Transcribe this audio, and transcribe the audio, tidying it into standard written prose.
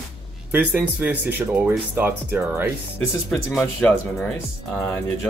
First things first, you should always start with your rice. This is pretty much jasmine rice, and you